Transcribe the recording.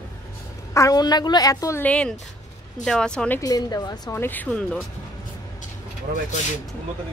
আর ওড়নাগুলো এত লেন্থ দেওয়া আছে, অনেক লেন্থ দেওয়া আছে, অনেক সুন্দর।